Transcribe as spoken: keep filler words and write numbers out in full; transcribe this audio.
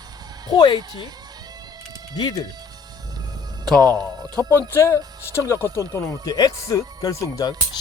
포에이티 니들. 자, 첫 번째 시청자 커스텀 토너먼트 X 결승전.